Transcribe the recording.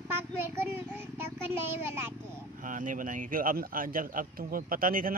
पाक मेरे को टक्कर नहीं बनाते। हाँ नहीं बनाएंगे, क्योंकि अब जब अब तुमको पता नहीं था ना।